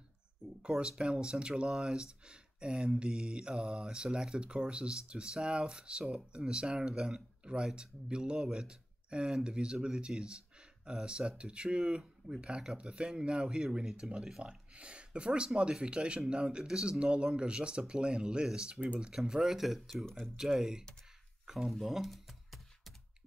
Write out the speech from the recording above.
Course panel centralized, and the selected courses to south, so in the center, then right below it, and the visibility is set to true. We pack up the thing. Now here we need to modify. The first modification, now this is no longer just a plain list, we will convert it to a JCombo.